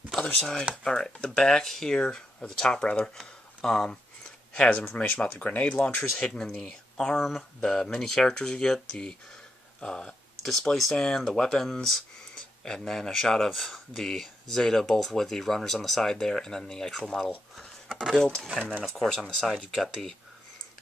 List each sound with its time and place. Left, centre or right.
0.1 s a sound: centre
0.4 s speech: centre
4.9 s speech: left
7.2 s speech: centre